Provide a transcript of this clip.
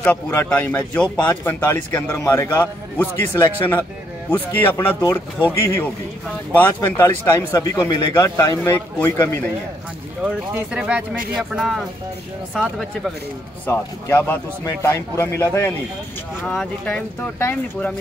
का पूरा टाइम है, जो 5:45 के अंदर मारेगा उसकी सिलेक्शन, उसकी अपना दौड़ होगी ही होगी। 5:45 टाइम सभी को मिलेगा, टाइम में कोई कमी नहीं है। हाँ जी, और तीसरे बैच में जी अपना 7 बच्चे पकड़े। 7, क्या बात, उसमें टाइम पूरा मिला था या नहीं? हाँ जी, टाइम नहीं पूरा।